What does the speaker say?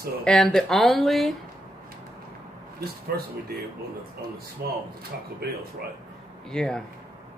And the only... This is the first one we did on the small, the Taco Bell's, right? Yeah.